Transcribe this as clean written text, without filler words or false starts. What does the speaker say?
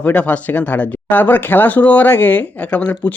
ট্রফিটা first second থার্ডের জন্য। তারপর খেলা শুরু হওয়ার আগে একটা আমাদের।